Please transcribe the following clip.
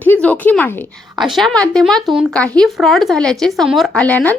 जोखीम आहे. अशा माध्यमातून काही फ्रॉड झाल्याचे समोर आल्यानंतर.